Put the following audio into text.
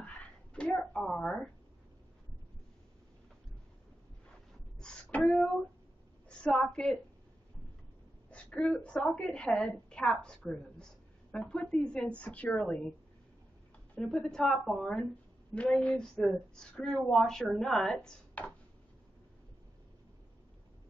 There are screw socket head cap screws. I put these in securely, and I put the top on, and then I use the screw washer nut.